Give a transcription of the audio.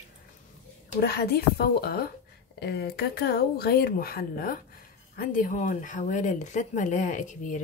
وراح أضيف فوقها كاكاو غير محلى. عندي هون حوالي 3 ملاعق كبيرة.